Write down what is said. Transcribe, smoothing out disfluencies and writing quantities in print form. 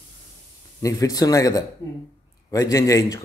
నీకు ఫిట్స్ ఉన్నాయి కదా, వైద్యం చేయించుకో.